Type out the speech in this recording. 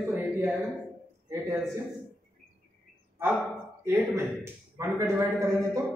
तो 8 ही आएगा, 8 LCM। अब 8 में 1 का डिवाइड करेंगे तो।